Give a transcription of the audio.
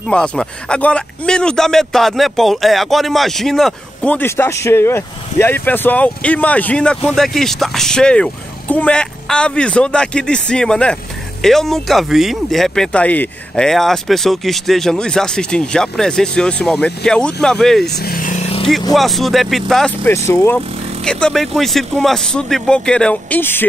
Máxima. Agora, menos da metade, né, Paulo? É, agora imagina quando está cheio, é? E aí, pessoal, imagina quando é que está cheio. Como é a visão daqui de cima, né? Eu nunca vi, de repente aí, as pessoas que estejam nos assistindo já presenciou esse momento, que é a última vez que o açude Epitácio Pessoa, que também conhecido como açude de Boqueirão, encheu.